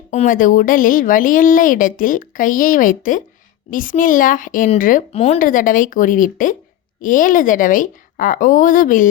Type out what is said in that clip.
உமது உடலில் வலியுள்ள இடத்தில் கையை வைத்து பிஸ்மில்லாஹ் என்று 3 தடவை கூறிவிட்டு 7 தடவை அஊது.